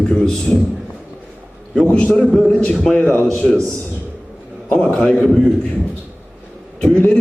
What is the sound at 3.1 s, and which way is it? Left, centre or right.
Speech, left.